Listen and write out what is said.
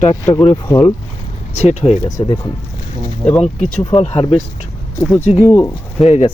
একটা করে ফল ছেট হয়ে গেছে দেখুন, এবং কিছু ফল হারভেস্ট উপযোগীও হয়ে গেছে।